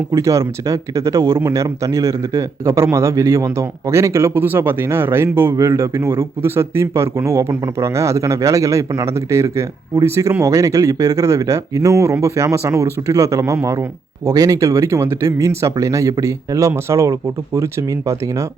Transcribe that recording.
குளிக்க ஆரம்பிச்சிட்டேன். கிட்டத்தட்ட 1 மணி நேரம் தண்ணியில் இருந்துட்டு அதுக்கப்புறமா தான் வெளியே வந்தோம். ஒகேனக்கல்ல புதுசாக பார்த்தீங்கன்னா ரெயின்போ வேர்ல்டு அப்படின்னு ஒரு புதுசாக தீம் பார்க் ஒன்று ஓப்பன் பண்ண போகிறாங்க. அதுக்கான வேலைகள்லாம் இப்போ நடந்துகிட்டே இருக்கு. கூடிய சீக்கிரம் ஒகேனக்கல் இப்போ இருக்கிறத விட இன்னும் ரொம்ப ஃபேமஸான ஒரு சுற்றுலா தலமாக மாறும். ஒகேனக்கல் வரைக்கும் வந்துட்டு மீன் சாப்பிடலைன்னா எப்படி? எல்லா மசாலாவில் போட்டு பொரிச்ச மீன் பார்த்தீங்கன்னா.